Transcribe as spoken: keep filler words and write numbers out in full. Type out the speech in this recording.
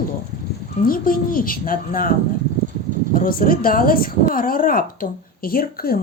Ніби ніч над нами. Розридалась хмара раптом гірким.